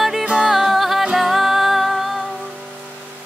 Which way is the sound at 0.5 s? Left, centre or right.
Centre.